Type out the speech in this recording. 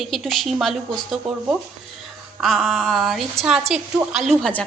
দেখি একটু শিম আলু পোস্ত করব, আর ইচ্ছা আছে একটু আলু ভাজা।